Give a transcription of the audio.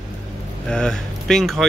Pink.